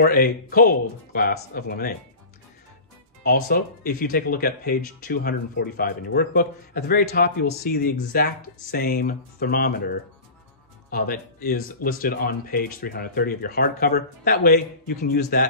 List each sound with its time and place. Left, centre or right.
0.0 s speech: left
3.3 s speech: left